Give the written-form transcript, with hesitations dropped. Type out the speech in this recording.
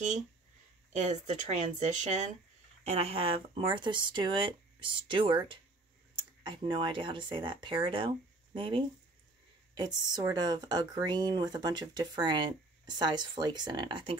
Is the transition, and I have Martha Stewart, I have no idea how to say that, Peridot, maybe? It's sort of a green with a bunch of different size flakes in it. I think